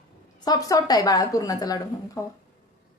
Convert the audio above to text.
Soft soft आहे बाळा पुरणाचा लाडू म्हणून खावा.